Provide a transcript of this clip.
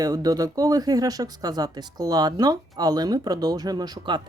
Додаткових іграшок сказати складно, але ми продовжуємо шукати.